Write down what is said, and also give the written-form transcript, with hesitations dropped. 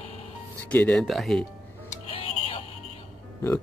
Okey, dan terakhir.